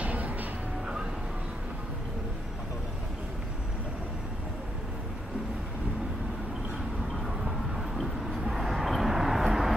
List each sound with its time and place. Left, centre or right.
0.0 s music: right
7.2 s vehicle: centre